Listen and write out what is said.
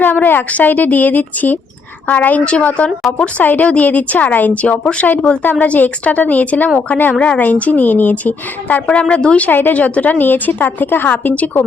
আমরা এক সাইডে দিয়ে দিচ্ছি 2.5 ইঞ্চি মতন, অপর সাইডেও দিয়ে দিচ্ছি 2.5 ইঞ্চি। অপর সাইড বলতে আমরা যে এক্সট্রাটা নিয়েছিলাম ওখানে আমরা 2.5 ইঞ্চি নিয়ে নিয়েছি। তারপরে আমরা দুই সাইডে যতটা নিয়েছি তার থেকে হাফ ইঞ্চি কম।